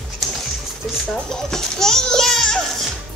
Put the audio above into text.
Juste ça.